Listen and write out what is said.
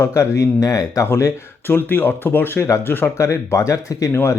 সরকার ঋণ নেয়, তাহলে চলতি অর্থবর্ষে রাজ্য সরকারের বাজার থেকে নেওয়া।